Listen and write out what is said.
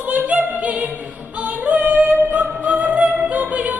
Кепки, а рыбка.